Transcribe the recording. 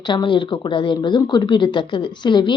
ஏற்றாமல் இருக்கக்கூடாது என்பதும் குறிப்பிடத்தக்கது. சில.